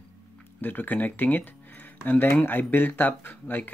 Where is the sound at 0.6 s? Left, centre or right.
Left.